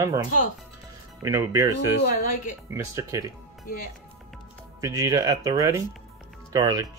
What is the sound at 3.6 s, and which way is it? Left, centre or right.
Speech, left.